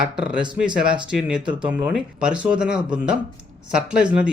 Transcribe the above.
doctor రశ్మి Sebastian నేతృత్వంలోని పరిశోధనా బృందం సట్లెజ్ నది